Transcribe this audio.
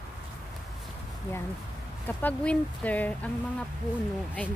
Yan. Kapag winter, ang mga puno ay